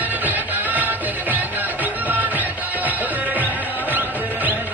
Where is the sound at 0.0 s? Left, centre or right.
Right.